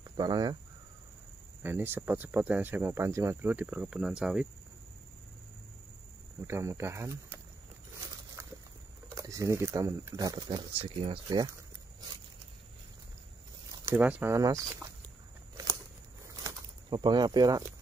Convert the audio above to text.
Petualang ya. Nah, ini spot-spot yang saya mau pancing Mas Bro di perkebunan sawit. Mudah-mudahan di sini kita mendapatkan rezeki Mas Bro ya. Oke Mas, mangan Mas. Lubangnya api ora?